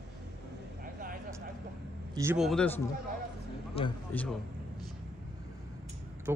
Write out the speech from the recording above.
25분 됐습니다. 네, 25분.